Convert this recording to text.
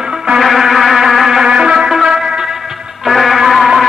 (no speech)